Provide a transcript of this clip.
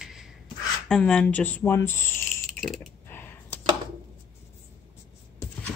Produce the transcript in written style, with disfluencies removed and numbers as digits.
And then just one strip.